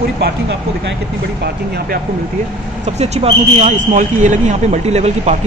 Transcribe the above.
पूरी पार्किंग आपको दिखाएं, कितनी बड़ी पार्किंग यहाँ पे आपको मिलती है। सबसे अच्छी बात मुझे यहाँ इस मॉल की ये लगी, यहाँ पे मल्टी लेवल की पार्किंग।